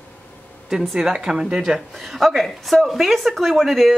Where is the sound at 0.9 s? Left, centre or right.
Centre.